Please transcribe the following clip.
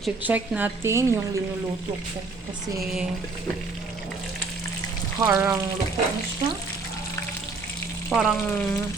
Check natin yung linuluto ko kasi parang luto na siya. Parang